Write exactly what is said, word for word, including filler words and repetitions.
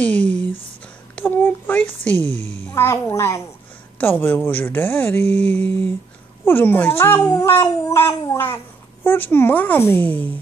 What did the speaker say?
Double Micey. Double, where's your daddy? Where's your Micey? Where's mommy?